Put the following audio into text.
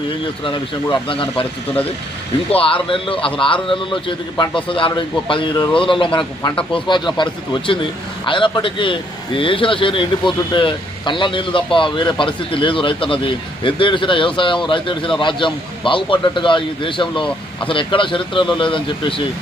ఏం చేస్తున్నారు విషయం కూడా అర్థం కాని పరిస్థితి ఉన్నది. ఇంకో 6 నెలలు, అసలు 6 నెలల్లో చేతికి పంట వస్తుంది. ఆల్రెడీ ఇంకో 10-20 రోజులలో మనకు పంట కోసుకోవాల్సిన పరిస్థితి వచ్చింది. అయినప్పటికీ వేసిన చేను ఎండిపోతుంటే కళ్ళ నీళ్లు తప్ప వేరే పరిస్థితి లేదు. రైతన్నది ఎద్దేడిసిన వ్యవసాయం, రైతు ఏడిసిన రాజ్యం బాగుపడ్డట్టుగా ఈ దేశంలో అసలు ఎక్కడ చరిత్రలో లేదని చెప్పేసి.